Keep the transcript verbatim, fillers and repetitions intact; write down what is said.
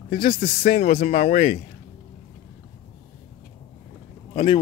It's just the sand was in my way. Only.